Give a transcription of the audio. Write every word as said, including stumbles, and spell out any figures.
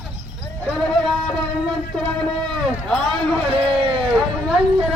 चांग भले.